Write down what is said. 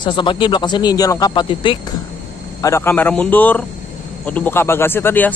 Sensor parkir belakang sini dia lengkap 4 titik. Ada kamera mundur untuk buka bagasi tadi ya.